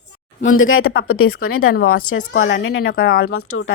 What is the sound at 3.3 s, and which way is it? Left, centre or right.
Speech, left.